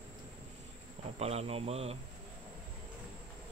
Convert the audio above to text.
อ๋อ Paranormal.